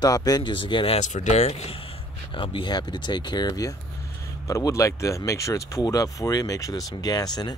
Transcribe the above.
Stop in, just again ask for Derek. I'll be happy to take care of you. But I would like to make sure it's pulled up for you, make sure there's some gas in it.